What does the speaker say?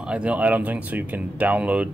I don't think so you can download.